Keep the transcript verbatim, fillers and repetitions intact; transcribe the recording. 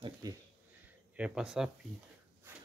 Aqui. Que é passar a pia.